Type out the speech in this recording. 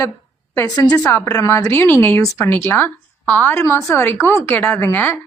பிசைஞ்சு சாப்பிட்ற மாதிரியும் நீங்கள் யூஸ் பண்ணிக்கலாம். 6 மாதம் வரைக்கும் கெடாதுங்க.